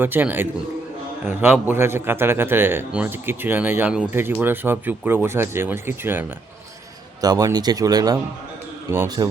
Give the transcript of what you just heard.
পাচ্ছেন? এই দেখুন সব বসে আছে কাতারে কাতারে, মনে হচ্ছে কিচ্ছু জানে না। যে আমি উঠেছি বলে সব চুপ করে বসে আছে, মনে হচ্ছে কিচ্ছু জানে না। তো আবার নিচে চলে এলাম, ইমাম সাহেব।